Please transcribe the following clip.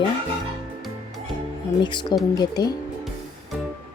Mix करून घेते.